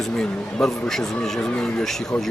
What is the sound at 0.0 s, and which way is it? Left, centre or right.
Speech, centre.